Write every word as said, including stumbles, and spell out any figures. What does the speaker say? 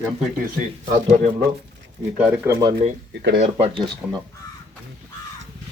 MPTC ఆధ్వర్యంలో ఈ కార్యక్రమాన్ని ఇక్కడ ఏర్పాటు చేసుకున్నాం.